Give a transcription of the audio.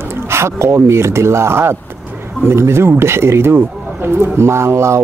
Xaqoo miir dilaacaad madmadow dhex erido maanlaa.